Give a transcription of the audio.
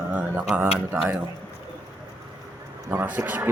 Naka ano tayo. Naka 6.